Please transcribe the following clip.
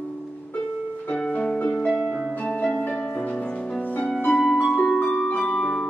(no speech)